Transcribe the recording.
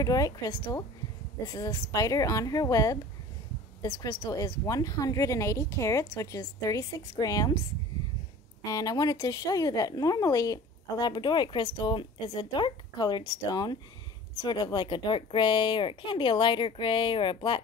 Labradorite crystal. This is a spider on her web. This crystal is 180 carats, which is 36 grams. And I wanted to show you that normally a labradorite crystal is a dark colored stone, sort of like a dark gray, or it can be a lighter gray or a black.